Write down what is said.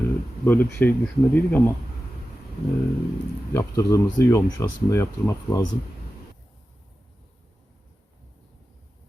Böyle bir şey düşünmediydik ama yaptırdığımızda iyi olmuş aslında, yaptırmak lazım.